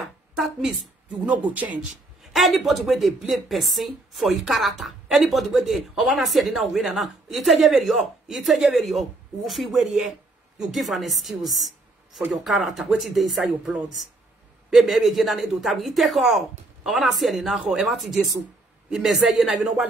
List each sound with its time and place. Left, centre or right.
0.4 s speech: centre
1.2 s speech: right
2.3 s speech: centre